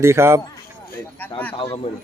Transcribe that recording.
ดีครับ สามเตาครับมื้อนี้